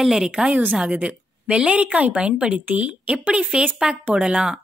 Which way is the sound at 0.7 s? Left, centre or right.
Right.